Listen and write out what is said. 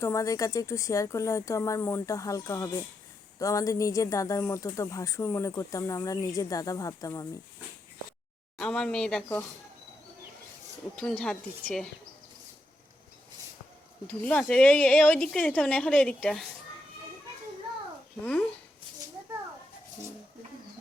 তোমাদের কাছে একটু শেয়ার করলে হয়তো আমার মনটা হালকা হবে। তো আমাদের নিজের দাদার মতো তো ভাসুর মনে করতাম না, আমরা নিজের দাদা ভাবতাম আমি। আমার মেয়ে দেখো উঠোন ঝাড় দিচ্ছে, ধুলো আছে। এই এই ওই দিকটা যেতে হবে না, এখন এই দিকটা। হুম।